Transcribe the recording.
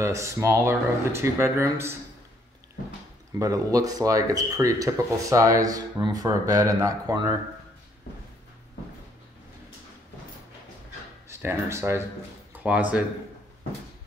The smaller of the two bedrooms, but it looks like it's pretty typical size, room for a bed in that corner. Standard size closet.